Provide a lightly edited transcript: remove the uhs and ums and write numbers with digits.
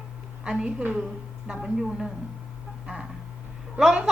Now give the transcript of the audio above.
อันนี้คือ W1 ลง